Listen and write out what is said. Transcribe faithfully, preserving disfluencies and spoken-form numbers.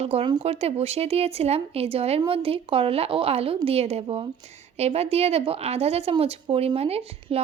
গরম করতে বসিয়ে দিয়েছিলাম, এই জলের মধ্যেই করলা ও আলু দিয়ে দেব। এবার দিয়ে দেব আধা চা চামচ পরিমাণের।